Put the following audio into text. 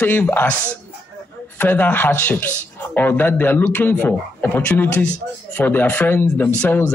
Save us further hardships, or that they are looking for opportunities for their friends, themselves.